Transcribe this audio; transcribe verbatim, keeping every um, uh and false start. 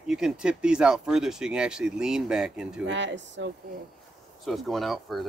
You can tip these out further so you can actually lean back into it. That is so cool. So it's going out further.